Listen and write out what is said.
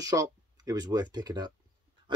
Shop, it was worth picking up.